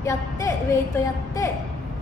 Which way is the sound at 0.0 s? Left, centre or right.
Centre.